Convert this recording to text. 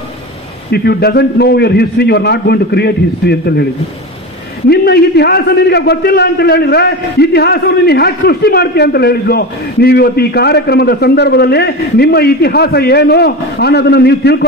If you doesn't know your history, you are not going to create history ಅಂತ ಹೇಳಿದ್ರು. ನಿನ್ನ ಇತಿಹಾಸ ನಿನಗೆ ಗೊತ್ತಿಲ್ಲ ಅಂತ ಹೇಳಿದ್ರೆ ಇತಿಹಾಸವನ್ನು ನೀನು ಹ್ಯಾಕ್ ಸೃಷ್ಟಿ ಮಾಡ್ತೀಯ ಅಂತ ಹೇಳಿದ್ಲು. ನೀವು ಇವತ್ತು ಈ ಕಾರ್ಯಕ್ರಮದ ಸಂದರ್ಭದಲ್ಲಿ ನಿಮ್ಮ ಇತಿಹಾಸ ಏನು ಅನ್ನೋದನ್ನ ನೀವು ತಿಳ್ಕೊ.